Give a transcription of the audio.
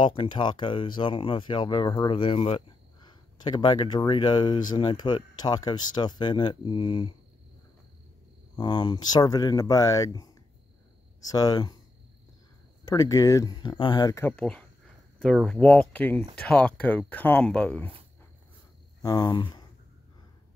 Walking tacos. I don't know if y'all have ever heard of them, but take a bag of Doritos and they put taco stuff in it and serve it in the bag. So pretty good. I had a couple, their walking taco combo.